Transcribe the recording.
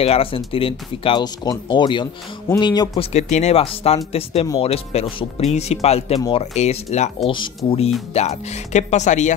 Llegar a sentir identificados con Orion, un niño pues que tiene bastantes temores, pero su principal temor es la oscuridad. ¿Qué pasaría?